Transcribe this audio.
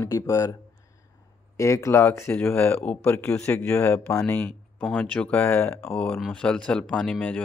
की पर 1 लाख से जो है ऊपर क्यूसेक जो है पानी पहुंच चुका है और मुसलसल पानी में जो।